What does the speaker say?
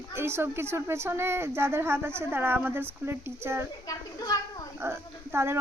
এই সব কিছুর পেছনে যাদের হাত আছে তারা আমাদের স্কুলের টিচার, তাদের।